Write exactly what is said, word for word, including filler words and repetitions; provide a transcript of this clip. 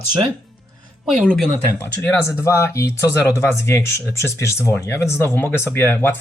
trzy. Moje ulubione tempa, czyli razy dwa i co zero przecinek dwa zwiększ, przyspiesz, zwolnij. A więc znowu mogę sobie łatwo.